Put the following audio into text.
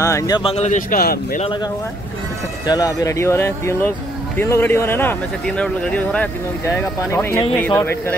हाँ, इंडिया बांग्लादेश का मेला लगा हुआ है। चलो अभी रेडी हो रहे हैं तीन लोग रेडी हो रहे हैं ना, में से तीन लोग रेडी हो रहा है, तीन लोग जाएगा पानी में, ये वेट करेगा।